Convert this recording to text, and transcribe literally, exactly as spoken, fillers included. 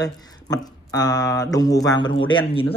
Đây, mặt à, đồng hồ vàng và đồng hồ đen nhìn nó rất.